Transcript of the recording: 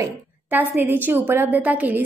त्यास निधीची उपलब्धता केली.